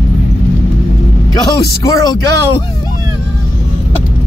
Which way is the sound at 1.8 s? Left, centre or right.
Centre.